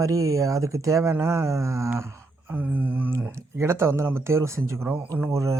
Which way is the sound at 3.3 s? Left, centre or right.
Right.